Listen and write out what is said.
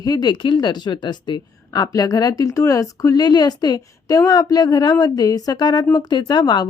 हे देखील दर्शवत असते. आपल्या घरातील तुळस खुललेली असते तेव्हा आपल्या घरामध्ये सकारात्मकतेचा वावर.